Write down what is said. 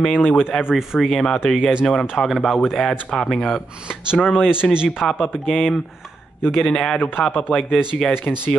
Mainly with every free game out there, you guys know what I'm talking about with ads popping up. So normally as soon as you pop up a game, you'll get an ad will pop up like this. You guys can see.